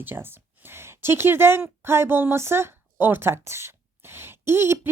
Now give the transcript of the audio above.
Çekirdeğin kaybolması ortaktır. İ.